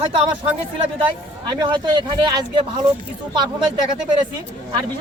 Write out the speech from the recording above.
হয়তো আমার সঙ্গে ছিল বিদায় আমি হয়তো এখানে আজকে ভালো কিছু পারফরমেন্স দেখাতে পেরেছি। আর বিশেষ।